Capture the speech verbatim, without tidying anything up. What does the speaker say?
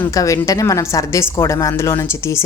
ఇంకా వెంటనే మనం సర్దేసుకోవడమే అందులో నుంచి తీసి.